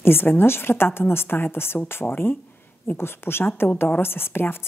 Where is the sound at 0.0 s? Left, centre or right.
Left.